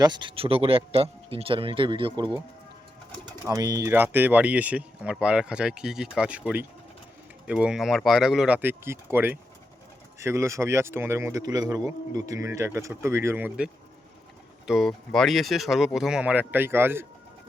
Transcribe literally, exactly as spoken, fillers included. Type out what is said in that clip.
Just ছোটো করে একটা তিন চার মিনিটের ভিডিও করব। আমি রাতে বাড়ি এসে আমার পায়রার খাঁচায় কী কী কাজ করি এবং আমার পায়রাগুলো রাতে কী করে সেগুলো সবই আজ তোমাদের মধ্যে তুলে ধরবো দু তিন মিনিটের একটা ছোট্ট ভিডিওর মধ্যে। তো বাড়ি এসে সর্বপ্রথম আমার একটাই কাজ।